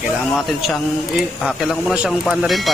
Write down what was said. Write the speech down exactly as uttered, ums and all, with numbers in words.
Kailangan mo natin siyang, eh, ah, kailangan mo na siyang paandarin.